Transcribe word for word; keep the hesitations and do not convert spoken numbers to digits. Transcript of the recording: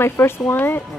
My first one.